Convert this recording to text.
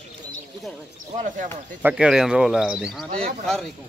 پکڑ رول آ ودی۔